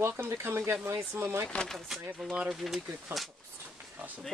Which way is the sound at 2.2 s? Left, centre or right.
Centre.